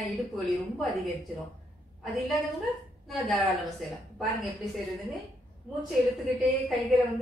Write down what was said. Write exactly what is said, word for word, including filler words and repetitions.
இடுப்பு வலி ரொம்ப அதிகரிச்சிடும். அது இல்லாதவங்க நல்லா தாராளமாக செய்யலாம். பாருங்க எப்படி செய்யறதுன்னு. மூச்சை இழுத்துக்கிட்டே கைகளை வந்து.